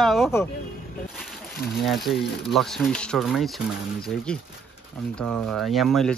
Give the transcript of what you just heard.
हो। यहाँ चाहिँ लक्ष्मी स्टोरमै छौँ हामी चाहिँ कि। अन्त यहाँ मैले।